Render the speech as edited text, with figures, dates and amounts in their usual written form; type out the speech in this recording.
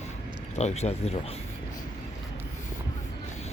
Daha yükseltilir o.